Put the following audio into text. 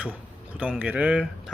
구동계를.